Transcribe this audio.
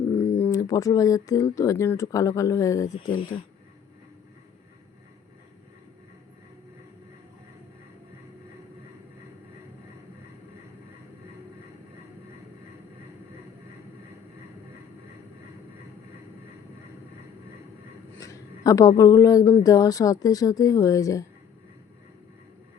পটল ভাজার তেল তো, ওর জন্য একটু কালো কালো হয়ে গেছে তেলটা। আর পাঁপড়গুলো একদম দেওয়ার সাথে সাথেই হয়ে যায়।